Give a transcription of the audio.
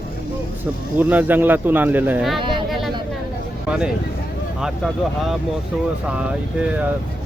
पूर्ण जंगलातून आणलेलं आहे. हा, जंगलातून आणलं. माने आजचा जो हा महोत्सव इथे.